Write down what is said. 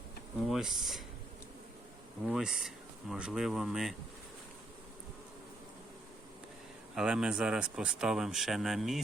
Ось, можливо, ми. Але ми зараз поставимо ще на місце.